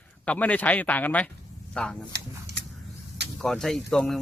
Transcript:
กับไม่ได้ใช้ต่างกันไหม ต่างกัน ก่อนใช้อีกตรงนึง